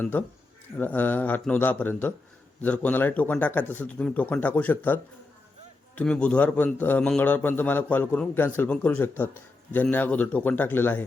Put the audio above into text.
8, 9, 10पर्यंत. जर कोणालाही टोकन टाकायचं असेल तर तुम्ही टोकन टाकू शकतात. तुम्ही बुधवारपर्यंत, मंगळवारपर्यंत मला कॉल करून कॅन्सल पण करू शकतात, ज्यांनी अगोदर टोकन टाकलेलं आहे.